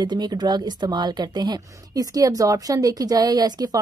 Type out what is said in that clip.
Drug इस्तेमाल करते हैं। इसकी एब्जॉर्प्शन देखी जाए या इसकी।